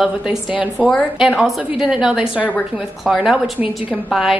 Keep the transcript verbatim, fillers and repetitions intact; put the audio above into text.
Love what they stand for. And also, if you didn't know, they started working with Klarna, which means you can buy